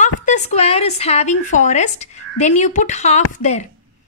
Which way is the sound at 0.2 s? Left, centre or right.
Centre.